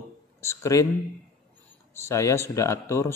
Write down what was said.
Screen saya sudah atur.